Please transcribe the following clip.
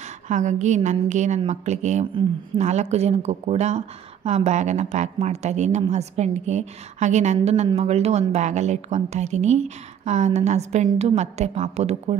ಹಾಗಾಗಿ ನನಗೆ, ನನ್ನ ಮಕ್ಕಳಿಗೆ 4 ಜನಕ್ಕೂ ಕೂಡ ಬ್ಯಾಗನ್ನು ಪ್ಯಾಕ್ ಮಾಡ್ತಾಯಿದ್ದೀನಿ. ನಮ್ಮ ಹಸ್ಬೆಂಡ್ಗೆ ಹಾಗೆ ನಂದು ನನ್ನ ಮಗಳದ್ದು ಒಂದು ಬ್ಯಾಗಲ್ಲಿ ಇಟ್ಕೊತಾ ಇದ್ದೀನಿ. ನನ್ನ ಹಸ್ಬೆಂಡ್ದು ಮತ್ತು ಪಾಪುದು ಕೂಡ.